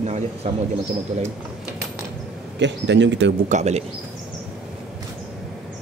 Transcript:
Senang je, sama je macam motor lain. Okey, dan jom kita buka balik.